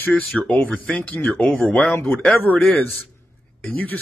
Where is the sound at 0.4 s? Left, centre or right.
Left.